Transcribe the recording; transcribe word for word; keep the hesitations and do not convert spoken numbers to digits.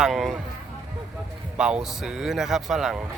รั่ง เป่าสือนะครับฝรั่ง